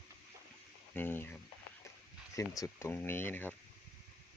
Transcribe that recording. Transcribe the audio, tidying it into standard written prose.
นี่ครับ สิ้นสุดตรงนี้นะครับ